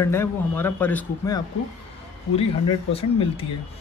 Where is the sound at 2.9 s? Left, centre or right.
Centre.